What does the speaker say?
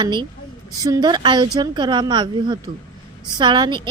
સુંદર આયોજન કરવામાં આવ્યું હતું. શાળાની.